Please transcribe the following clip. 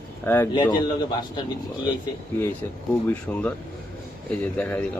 একদম। লেজের লগে বাসটার ভিতরে কি আইছে? কি হয়েছে, খুবই সুন্দর। এই যে দেখাই দিলাম।